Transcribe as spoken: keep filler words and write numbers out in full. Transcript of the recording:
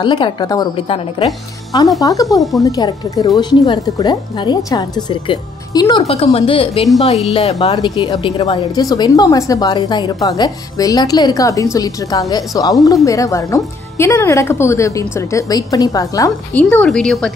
நல்ல கேரக்டர் தான் வரும் அப்படின்னு தான் நினைக்கிறேன். ஆனால் பார்க்க போகிற பொண்ணு கேரக்டருக்கு ரோஷினி வரது கூட நிறைய சான்சஸ் இருக்கு. இன்னொரு பக்கம் வந்து வெண்பா இல்லை பாரதிக்கு அப்படிங்கிற மாதிரி ஆயிடுச்சு. ஸோ வெண்பா மனசுல பாரதி தான் இருப்பாங்க, வெளிநாட்டில் இருக்கா அப்படின்னு சொல்லிட்டு இருக்காங்க. ஸோ அவங்களும் வேற வரணும். என்னென்ன நடக்க போகுது அப்படின்னு சொல்லிட்டு வெயிட் பண்ணி பார்க்கலாம். இந்த ஒரு வீடியோ பத்தி.